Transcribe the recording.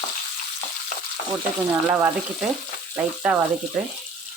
போட்டு கொஞ்சம் நல்லா வதக்கிட்டு, லைட்டாக வதக்கிட்டு.